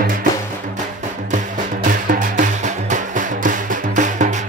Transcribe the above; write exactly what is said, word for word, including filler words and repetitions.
(no speech)